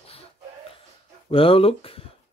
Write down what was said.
Well, look.